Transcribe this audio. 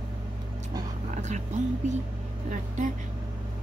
Oh, I got a bumblebee. I got that.